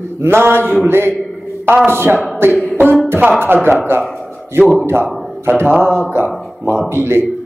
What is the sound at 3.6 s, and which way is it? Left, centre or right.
Mantra, right.